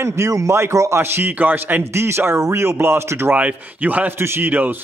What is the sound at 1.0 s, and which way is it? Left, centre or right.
Speech, right.